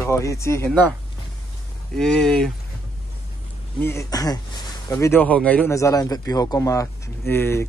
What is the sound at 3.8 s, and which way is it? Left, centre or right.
Speech, centre.